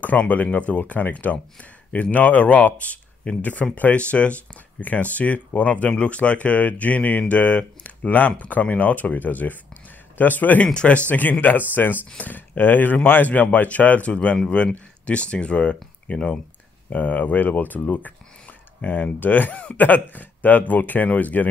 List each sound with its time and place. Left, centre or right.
0.0 s speech: left
10.6 s speech: left